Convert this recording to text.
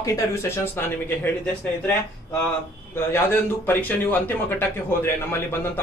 Interview sessions ನಾನು ನಿಮಗೆ ಹೇಳಿದ್ದೆ ಸ್ನೇಹಿತರೆ. ಯಾವುದೇ ಒಂದು ಪರೀಕ್ಷೆ ನೀವು ಅಂತಿಮ ಘಟ್ಟಕ್ಕೆ ಹೋದ್ರೆ ನಮ್ಮಲ್ಲಿ ಬಂದಂತ.